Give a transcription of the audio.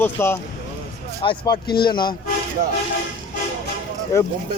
অবস্থা? আজ পাট কিনলে না?